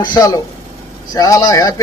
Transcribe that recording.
నిమిషాలు చాలా హ్యాపీ.